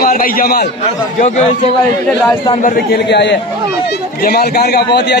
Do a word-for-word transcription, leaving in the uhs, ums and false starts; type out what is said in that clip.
भाई जमाल जो कि इससे राजस्थान भर में खेल के आए हैं। जमाल खान का बहुत ही।